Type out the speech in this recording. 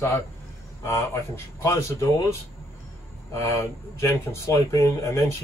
So I can close the doors, Jen can sleep in, and then she